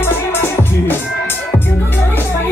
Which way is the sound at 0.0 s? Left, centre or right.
Left.